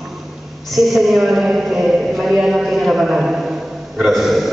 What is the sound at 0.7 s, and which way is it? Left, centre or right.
A woman's voice, centre.